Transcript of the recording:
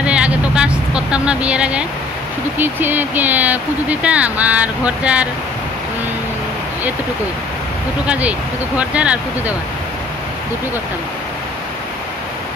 আগে তো কাজ করতাম না বিয়ের আগে, শুধু কি পুজো দিতাম আর ঘর ঝাড়, এতটুকুই, দুটো কাজেই, শুধু ঘর ঝাড় আর পুজো দেওয়া, দুটোই করতাম।